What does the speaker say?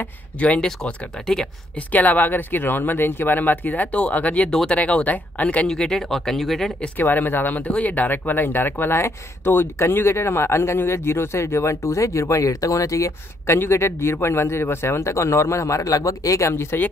Jaundice cause करता है, ठीक है। इसके अलावा अगर इसकी नॉर्मल रेंज के बारे में बात की जाए तो अगर ये दो तरह का होता है, अनकंजुगेटेड और कंजुगेटेड। इसके बारे में ज़्यादा मत देखो, ये डायरेक्ट वाला इनडायरेक्ट वाला है। तो कंजुगेटेड हमारा अनकंजुगेटेड 0 से 0.2 से 0.8 तक होना चाहिए, कंजुगेटेड 0.1 से 0.7 तक, और नॉर्मल हमारा लगभग 1 mg से ये।